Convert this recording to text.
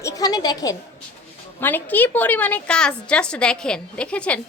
এখানে দেখেন মানে কি পরিমাণে কাজ, জাস্ট দেখেন, দেখেছেন?